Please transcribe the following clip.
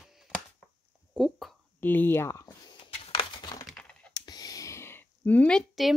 Guck, Lea. Mit dem